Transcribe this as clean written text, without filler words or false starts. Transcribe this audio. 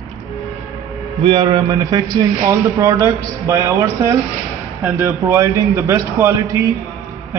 We are manufacturing all the products by ourselves and providing the best quality.